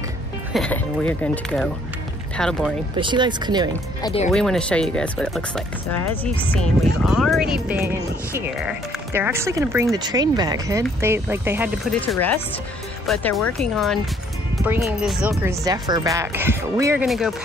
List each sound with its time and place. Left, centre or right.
0.5 s speech: centre
3.0 s speech: centre
4.0 s speech: centre
4.3 s speech: centre
6.5 s speech: centre